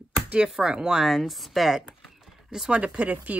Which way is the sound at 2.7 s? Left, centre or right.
Right.